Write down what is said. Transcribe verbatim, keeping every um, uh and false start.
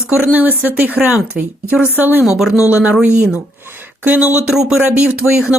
Осквернили святий храм твій, Єрусалим обернули на руїну, кинули трупи рабів твоїх на